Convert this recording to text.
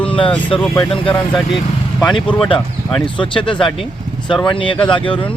सर्व पैठणकरांसाठी पाणी पुरवठा आणि स्वच्छतेसाठी सर्वांनी एका जागेवरून.